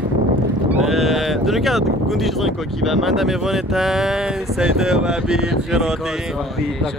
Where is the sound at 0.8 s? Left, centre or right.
Centre.